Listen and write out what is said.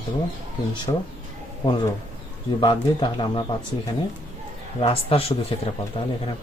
দেবো 315। যদি বাদ দিই তাহলে আমরা পাচ্ছি এখানে রাস্তার শুধু ক্ষেত্রফল, তাহলে এখানে।